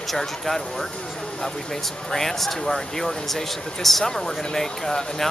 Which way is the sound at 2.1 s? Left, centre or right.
Centre.